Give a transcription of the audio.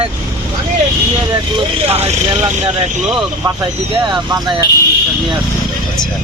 ইয়ের এক লোক বানাইছে, এলাঙ্গার এক লোক বাসায় দিকে বানায় জিনিসটা নিয়ে আসছিল। আচ্ছা।